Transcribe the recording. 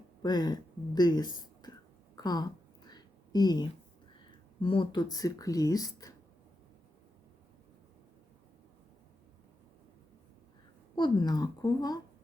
Велосипедистка і мотоцикліст однакова.